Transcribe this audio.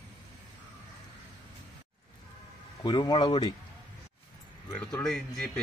കുരുമുളക് പൊടി, വെളുത്തുള്ളി ഇഞ്ചി.